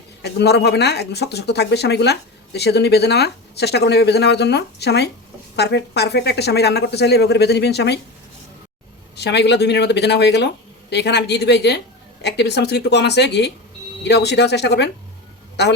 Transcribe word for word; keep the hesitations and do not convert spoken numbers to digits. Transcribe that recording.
একদম নরম হবে না, একদম শক্ত শক্ত থাকবে সেমাইগুলা। তো সেজন্যই ভেজে নেওয়া চেষ্টা করবেন এভাবে ভেজে নেওয়ার জন্য। সেমাই পারফেক্ট পারফেক্ট একটা সেমাই রান্না করতে চাইলে এভাবে করে ভেজে নেবেন সেমাই। সেমাইগুলো দুই মিনিটের মধ্যে ভেজে নেওয়া হয়ে গেল। তো এখানে আমি দিয়ে দেবো এই যে এক টেবিল চামচ থেকে একটু কম আছে ঘি, ঘিটা অবশ্যই দেওয়ার চেষ্টা করবেন। তাহলে।